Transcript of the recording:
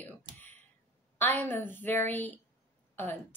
I am a very